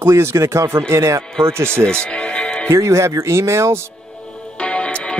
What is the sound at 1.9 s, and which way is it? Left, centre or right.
Music, centre.